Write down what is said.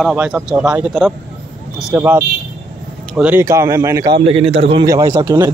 रहा हूँ भाई साहब चौराहे की तरफ, उसके बाद उधर ही काम है मैंने काम, लेकिन इधर घूम के भाई साहब क्यों नहीं।